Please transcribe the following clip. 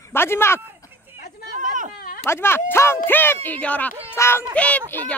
마지막! 마지막! 청팀 이겨라! 청팀 이겨라!